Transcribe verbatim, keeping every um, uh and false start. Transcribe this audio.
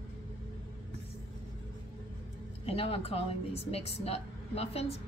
I know I'm calling these mixed nut muffins,